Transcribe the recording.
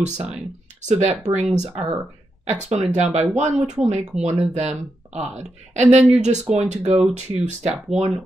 Cosine. So that brings our exponent down by 1, which will make one of them odd. And then you're just going to go to step 1.